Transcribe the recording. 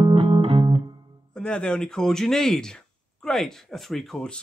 And they're the only chords you need. Great, a three chord song.